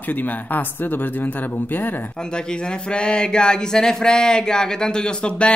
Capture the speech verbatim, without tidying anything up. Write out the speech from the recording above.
Più di me. Ah, ha studiato per diventare pompiere? Tanto chi se ne frega, chi se ne frega, che tanto io sto bene.